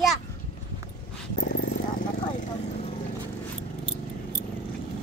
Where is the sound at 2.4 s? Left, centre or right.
Left.